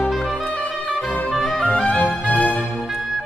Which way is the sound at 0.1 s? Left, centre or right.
Centre.